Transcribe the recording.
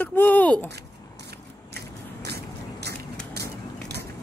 Bu.